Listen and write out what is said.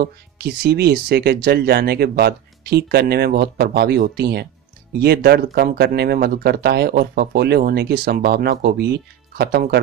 किसी भी हिस्से के जल जाने के बाद ठीक करने में बहुत प्रभावी होती हैं। ये दर्द कम करने में मदद करता है और फफोले होने की संभावना को भी खत्म कर।